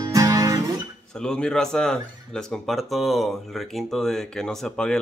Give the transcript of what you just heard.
Saludos, mi raza, les comparto el requinto de Que no se apague.